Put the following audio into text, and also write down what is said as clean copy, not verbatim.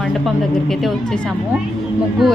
మండపం దగ్గరికి అయితే వచ్చేసాము. ముగ్గు.